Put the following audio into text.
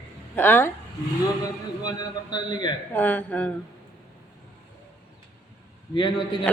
ಹಾಂ. ಇನ್ನೊಂದು ಸುಮಾರು ಜನ ಬರ್ತಾರೆ ಇಲ್ಲಿಗೆ. ಹಾಂ ಹಾಂ. ಏನು ಹೊತ್ತಿಗೆ.